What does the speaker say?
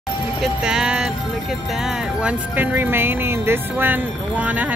Look at that. Look at that. One spin remaining. This one won.